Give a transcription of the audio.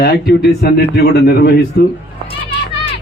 Activities అన్నింటినీ కూడా నిర్వహిస్తూ.